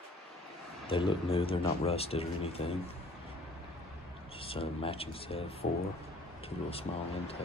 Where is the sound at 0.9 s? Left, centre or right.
Centre.